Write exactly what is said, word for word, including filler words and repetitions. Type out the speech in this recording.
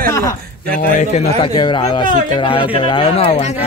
No, es que no está quebrado, así quebrado, quebrado, no aguanta.